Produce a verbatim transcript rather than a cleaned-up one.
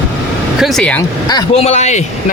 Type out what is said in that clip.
เครื่องเสียง อ่ะพวงมาลัยนะ